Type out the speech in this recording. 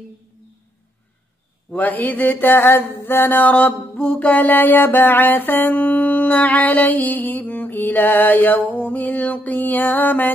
وإذ تأذن ربك ليبعثن عليهم إلى يوم القيامة.